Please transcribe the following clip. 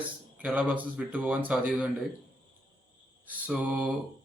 Kerala Blasters വിട്ടുപോകാൻ സാധ്യതയുണ്ട്. So.